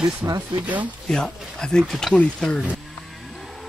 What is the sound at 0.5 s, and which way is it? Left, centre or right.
Speech, right.